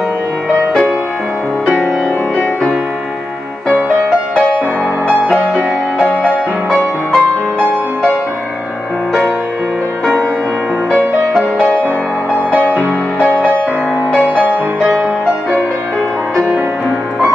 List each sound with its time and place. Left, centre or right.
5.9 s music: centre
12.4 s music: centre
14.8 s music: centre